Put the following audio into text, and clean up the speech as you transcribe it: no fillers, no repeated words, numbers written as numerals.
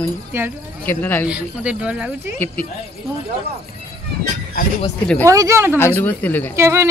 କେନ୍ତା ଲାଗୁଛି? ମତେ ଡର ଲାଗୁଛି। କେତେ? ଆଗରୁ ବସିଥିଲୁ କେଁ? କହିଦିଅ ନା ତମେ। ଆଗରୁ ବସିଥିଲୁ କେଁ? କେବେ।